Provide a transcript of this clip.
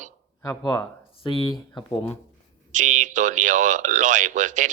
ครับพ่อ 4 ครับผม 4 ตัวเดียว 100 เปอร์เซ็นต์